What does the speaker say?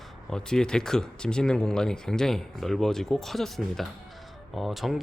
뒤에 데크, 짐 싣는 공간이 굉장히 넓어지고 커졌습니다. 전기